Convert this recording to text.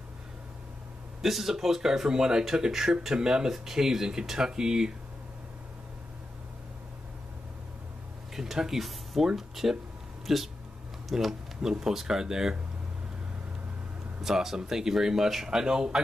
This is a postcard from when I took a trip to Mammoth Caves in Kentucky. Kentucky Fortip? Just little postcard there. It's awesome. Thank you very much. I know I